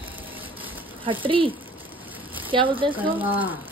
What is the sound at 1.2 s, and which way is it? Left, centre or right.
Speech, right.